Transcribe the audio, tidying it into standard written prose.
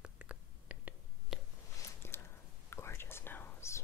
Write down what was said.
Gorgeous nose.